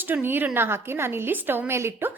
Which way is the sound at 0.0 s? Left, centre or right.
Right.